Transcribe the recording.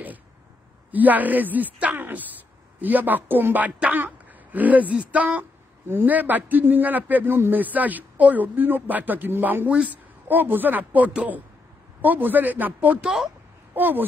Ya résistance ya bacombattant résistant nde batindi ngai na mpe bino message oyo. Bino bato ya Kimbanguiste oyo boza na Poto, oyo boza na Poto, oyo.